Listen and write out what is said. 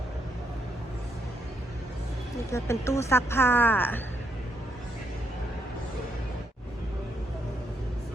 นี่จะเป็นตู้ซักผ้า.